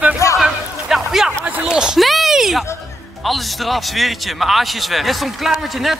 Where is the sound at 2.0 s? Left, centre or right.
Centre.